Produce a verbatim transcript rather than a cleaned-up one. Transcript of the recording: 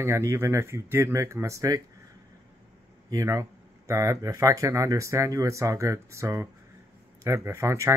And even if you did make a mistake, you know, that if I can understand you, it's all good. So if I'm Chinese.